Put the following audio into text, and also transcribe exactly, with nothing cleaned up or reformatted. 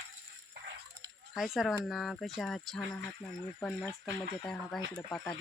हाय सर्वांना, कसे आहात? छान आहात ना? मी पण मस्त मजेत आहे. हा का इकडं पात.